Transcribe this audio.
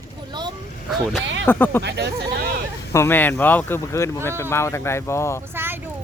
ขูดลม ขูด มาเด้อซะเลย บ่แม่นบ่ คือเมื่อคืนบ่แม่นไปเมาทางใดบ่ ผู้ชายดู